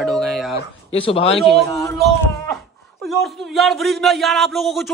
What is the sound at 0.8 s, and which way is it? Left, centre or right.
Speech, centre.